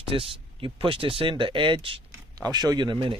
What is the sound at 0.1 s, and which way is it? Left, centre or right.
Speech, right.